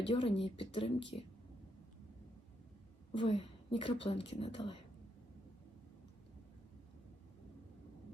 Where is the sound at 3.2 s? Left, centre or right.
Centre.